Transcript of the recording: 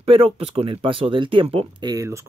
Pero pues con el paso del tiempo, los